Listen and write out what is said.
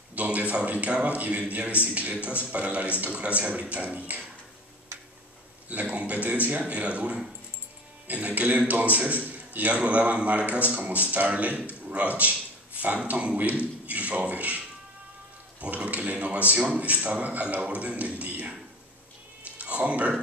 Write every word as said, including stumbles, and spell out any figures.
Donde fabricaba y vendía bicicletas para la aristocracia británica. La competencia era dura. En aquel entonces ya rodaban marcas como Starley, Rudge, Phantom Wheel y Rover, por lo que la innovación estaba a la orden del día. Humbert.